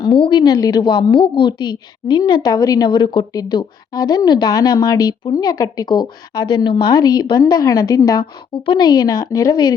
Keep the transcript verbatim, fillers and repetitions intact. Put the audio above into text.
ಮೂಗಿನಲ್ಲಿರುವ ಮೂಗೂತಿ ನಿನ್ನ ತವರಿನವರು ಕೊಟ್ಟಿದ್ದು, ಅದನ್ನು ದಾನ ಮಾಡಿ ಪುಣ್ಯ ಕಟ್ಟಿಕೋ. ಅದನ್ನು ಮಾರಿ ಬಂದ ಹಣದಿಂದ ಉಪನಯನ ನೆರವೇರಿಸು.